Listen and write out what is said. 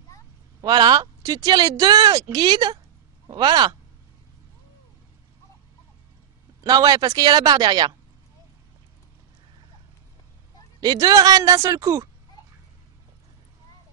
Voilà. Tu tires les deux guides. Voilà. Non, ouais, parce qu'il y a la barre derrière. Les deux rênes d'un seul coup.